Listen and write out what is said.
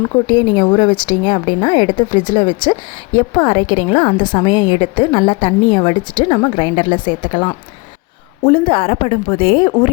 முன்கூட்டியே நீங்கள் ஊற வச்சிட்டிங்க அப்படின்னா எடுத்து ஃப்ரிட்ஜில் வச்சு எப்போ அரைக்கிறீங்களோ அந்த சமயம் எடுத்து நல்லா தண்ணியை வடிச்சிட்டு நம்ம கிரைண்டரில் சேர்த்துக்கலாம். உளுந்து அரைப்படும் போதே ஊறி.